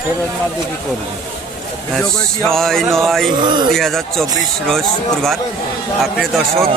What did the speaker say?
6/9/2024 রোজ শুক্রবার। আপনি দর্শক।